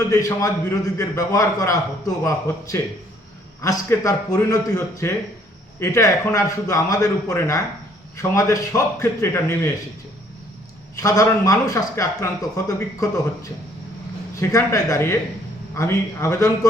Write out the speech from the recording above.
যে সমাজ বিরোধীদের ব্যবহার করা হতো বা হচ্ছে, আজকে তার পরিণতি হচ্ছে এটা এখন আর শুধু আমাদের উপরে না, সমাজের সব ক্ষেত্রে এটা নেমে এসেছে। সাধারণ মানুষ আজকে আক্রান্ত, ক্ষতবিক্ষত হচ্ছে। সেখানটায় দাঁড়িয়ে আমি আবেদন।